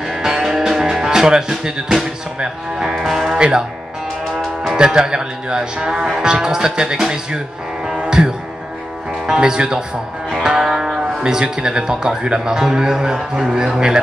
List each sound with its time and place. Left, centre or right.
0.1 s music: centre
2.9 s music: centre
3.3 s speech: right
4.7 s a man's voice: centre
8.2 s music: centre
9.2 s a man's voice: centre
10.4 s music: centre
11.1 s a man's voice: centre